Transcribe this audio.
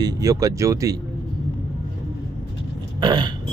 ఈ యొక్క జ్యోతి.